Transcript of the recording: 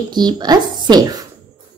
Keep us safe.